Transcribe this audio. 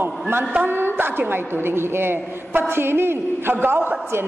mantam tah a kingaito ding ahi e. Pathen in lhagao khat chenna